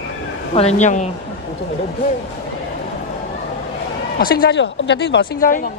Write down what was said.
Ở đây nhằng. Mà sinh ra chưa? Ông nhắn tin bảo sinh ra đi.